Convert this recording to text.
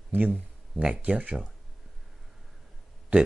Nhưng Ngài chết rồi. Tuyệt.